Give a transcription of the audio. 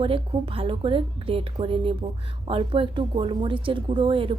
করে খুব ভালো করে গ্রেট করে নেব। অল্প একটু গোলমরিচের গুঁড়ো এর।